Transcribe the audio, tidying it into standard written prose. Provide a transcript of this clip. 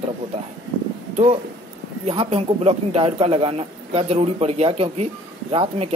तरफ होता है। तो यहाँ पे हमको ब्लॉकिंग डायोड का लगाना का जरूरी पड़ गया, क्योंकि रात में क्या।